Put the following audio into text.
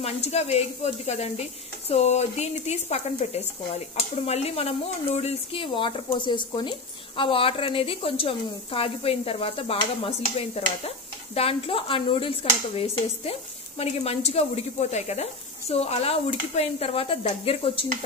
మంచిగా వేగిపోద్ది కదండి. సో దీన్ని తీసి పక్కన పెట్టేసుకోవాలి. అప్పుడు మళ్ళీ మనము నూడిల్స్కి వాటర్ పోసేసుకొని ఆ వాటర్ అనేది కొంచెం కాగిపోయిన తర్వాత, బాగా మసిలిపోయిన తర్వాత దాంట్లో ఆ నూడిల్స్ కనుక వేసేస్తే మనకి మంచిగా ఉడికిపోతాయి కదా. సో అలా ఉడికిపోయిన తర్వాత దగ్గరకు వచ్చిన